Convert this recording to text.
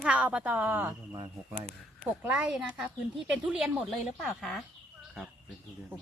ค่ะอบต ประมาณ6 ไร่ครับ 6 ไร่นะคะ พื้นที่เป็นทุเรียนหมดเลยหรือเปล่าคะ ครับ เป็นทุเรียน